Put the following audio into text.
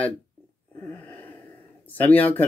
Some of y'all could